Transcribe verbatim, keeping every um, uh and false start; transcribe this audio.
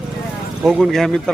बघून घ्या मित्र.